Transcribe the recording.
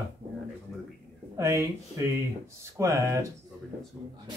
AB squared.